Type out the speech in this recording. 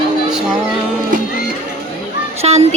শান্তি। শান্তি।